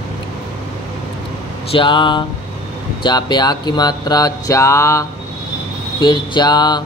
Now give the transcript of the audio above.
चा, चा पे आ की मात्रा चा, फिर चा।